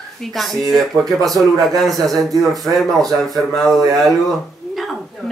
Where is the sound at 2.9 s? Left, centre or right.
Right.